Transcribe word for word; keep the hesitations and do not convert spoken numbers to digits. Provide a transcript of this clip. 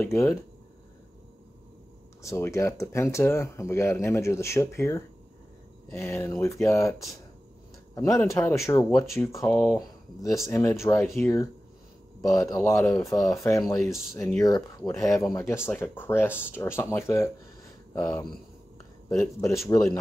Good. So we got the Penta, and we got an image of the ship here, and we've got, I'm not entirely sure what you call this image right here, but a lot of uh, families in Europe would have them, I guess like a crest or something like that. Um, but it, but it's really